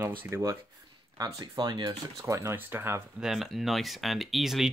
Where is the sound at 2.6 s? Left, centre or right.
Right.